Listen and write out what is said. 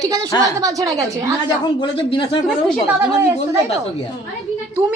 ঠিক আছে, সুভাষ বাল ছেড়ে গেছে। আচ্ছা। বিনা যখন বলেছে, বিনার সঙ্গে কথা তুমি খুশি দাদার বলো, বিনা বললে হয়ে এসছো, তাই তো? বাস হয়ে গিয়া। তুমি।